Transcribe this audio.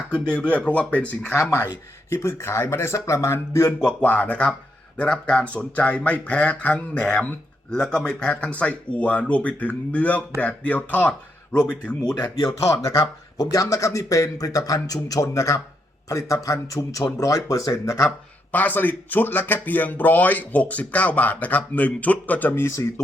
ขึ้นเรื่อยๆ เพราะว่าเป็นสินค้าใหม่ที่เพิ่งขายมาได้สักประมาณเดือนกว่าๆนะครับ ได้รับการสนใจไม่แพ้ทั้งแหนม แล้วก็ไม่แพ้ทั้งไส้อั่ว รวมไปถึงเนื้อแดดเดียวทอด รวมไปถึงหมูแดดเดียวทอดนะครับ ผมย้ำนะครับนี่เป็นผลิตภัณฑ์ชุมชนนะครับ ผลิตภัณฑ์ชุมชน 100%นะครับ ปลาสลิดชุดละแค่เพียง 169 บาทนะครับ 1 ชุดก็จะมี 4 ตัว